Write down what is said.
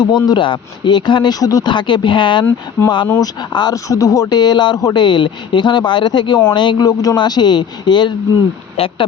বন্ধুরা, এখানে শুধু থাকে ভ্যান, মানুষ আর শুধু হোটেল আর হোটেল। এখানে বাইরে থেকে অনেক লোকজন আসে। এর একটা।